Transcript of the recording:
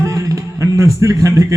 आणि नसतील खांदेकरी.